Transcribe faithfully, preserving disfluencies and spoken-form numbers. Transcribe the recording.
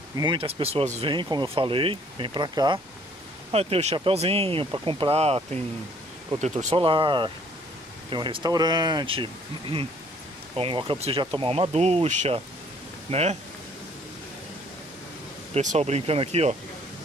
Muitas pessoas vêm, como eu falei, vêm pra cá. Aí tem o chapeuzinho pra comprar, tem protetor solar, tem um restaurante, um local pra você já tomar uma ducha, né? O pessoal brincando aqui, ó.